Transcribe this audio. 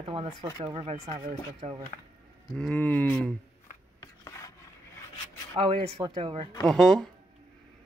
The one that's flipped over, but it's not really flipped over. Oh, it is flipped over. Uh-huh.